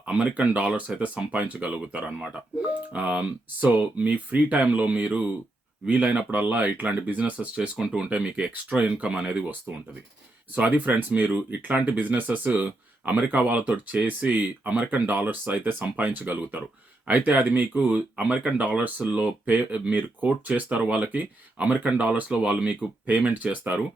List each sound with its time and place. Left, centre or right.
0.0 s speech: centre